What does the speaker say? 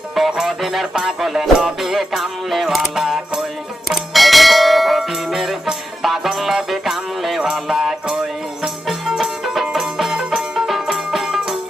বহুদিনের পাগল নবী কামলেওয়ালা কই, বহুদিনের পাগল নবী কামলেওয়ালা কই।